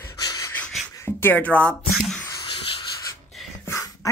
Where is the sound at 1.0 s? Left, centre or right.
Left.